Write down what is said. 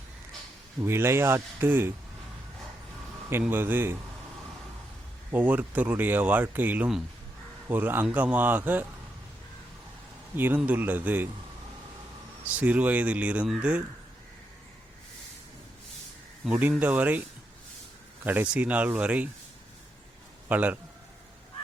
விளையாட்டு என்பது ஒவ்வொருத்தருடைய வாழ்க்கையிலும் ஒரு அங்கமாக இருந்துள்ளது. சிறு வயதிலிருந்து முடிந்தவரை கடைசி நாள் வரை பலர்.